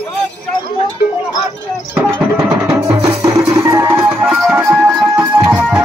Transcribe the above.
(no speech)